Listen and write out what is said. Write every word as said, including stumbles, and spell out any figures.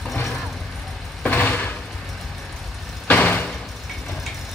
(no speech)